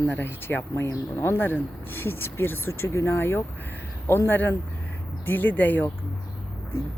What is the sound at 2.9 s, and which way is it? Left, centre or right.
Speech, left.